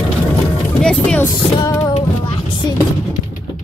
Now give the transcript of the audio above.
This feels so relaxing.